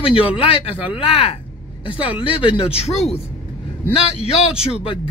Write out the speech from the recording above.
Your life as a lie and start living the truth. Not your truth, but